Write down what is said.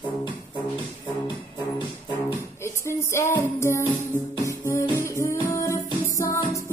It's been said and done, but beautiful songs.